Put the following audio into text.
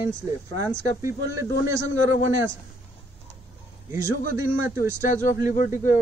फ्रान्सका पिपलले donation गरेर बनाएको छ। हिजोको दिनमा त्यो स्ट्याचु अफ लिबर्टीको।